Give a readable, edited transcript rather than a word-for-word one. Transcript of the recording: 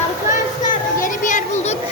Arkadaşlar, yeni bir yer bulduk.